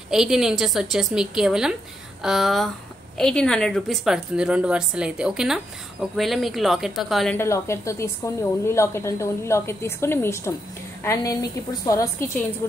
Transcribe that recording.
18 inches వచ్చేసి మీకు కేవలం 1800 రూపీస్ పడుతుంది రెండు వరుసలు అయితే, ఓకేనా. ఒకవేళ మీకు లాకెట్తో కావాలంటే లాకెట్తో తీసుకోండి, ఓన్లీ లాకెట్ అంటే ఓన్లీ లాకెట్ తీసుకోండి, మీ ఇష్టం. అండ్ నేను మీకు ఇప్పుడు స్వరోస్కి చైన్స్ కూడా.